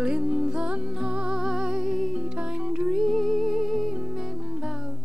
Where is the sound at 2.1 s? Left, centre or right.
Right.